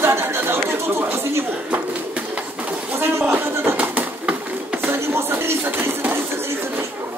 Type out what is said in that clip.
Да, вот тут, возле него. Возле него, да. За него, смотри, смотри, смотри, смотри, смотри.